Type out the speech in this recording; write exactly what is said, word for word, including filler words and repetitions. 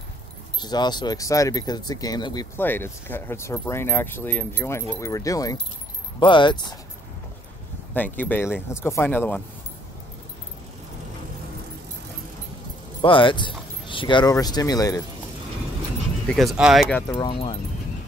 She's also excited because it's a game that we played. It's, it's her brain actually enjoying what we were doing. But, thank you, Bailey. Let's go find another one. But she got overstimulated because I got the wrong one.